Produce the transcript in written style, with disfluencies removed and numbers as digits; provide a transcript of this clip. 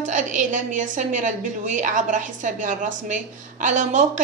الإعلامية سميرة البلوي عبر حسابها الرسمي على موقع.